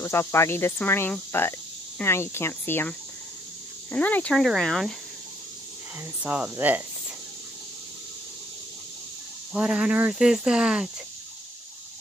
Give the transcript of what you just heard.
It was all foggy this morning, but now you can't see them. And then I turned around and saw this. What on earth is that?